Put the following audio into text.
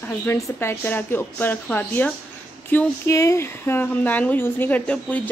Husband से pack करा के ऊपर रखवा दिया, क्योंकि हमदान वो यूज़ नहीं करते और पूरी।